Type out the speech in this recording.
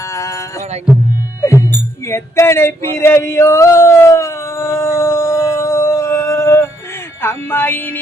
எத்தனை பிறவியோ அம்மா இனி.